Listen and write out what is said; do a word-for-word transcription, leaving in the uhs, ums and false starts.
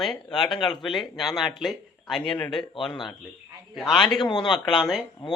ഏട്ടൻ ഗൾഫിൽ, ഞാൻ നാട്ടില്, അനിയനുണ്ട്, ഓൻ നാട്ടില്. ആന്റിക്ക് മൂന്ന് മക്കളാണ്.